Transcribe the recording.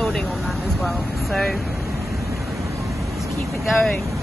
Building on that as well. So just keep it going.